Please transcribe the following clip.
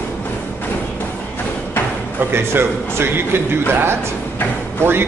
Okay, so you can do that, or you